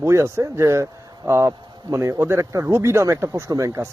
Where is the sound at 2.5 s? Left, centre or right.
Right.